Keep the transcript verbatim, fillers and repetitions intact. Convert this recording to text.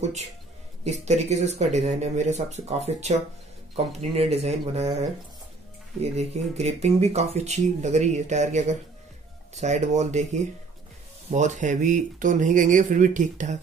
कुछ इस तरीके से इसका डिज़ाइन है। मेरे हिसाब से काफ़ी अच्छा कंपनी ने डिज़ाइन बनाया है। ये देखिए ग्रिपिंग भी काफ़ी अच्छी लग रही है टायर की। अगर साइड वॉल देखिए, बहुत हैवी तो नहीं कहेंगे, फिर भी ठीक ठाक।